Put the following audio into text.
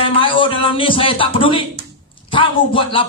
MIO dalam ni, saya tak peduli. Kamu buat.